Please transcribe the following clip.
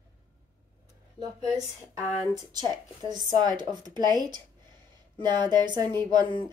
Loppers and check the side of the blade. Now there's only one.